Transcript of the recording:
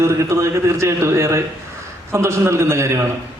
കിട്ടുന്നതൊക്കെ തീർച്ചയായിട്ടും ഏറെ സന്തോഷം നൽകുന്ന കാര്യമാണ്.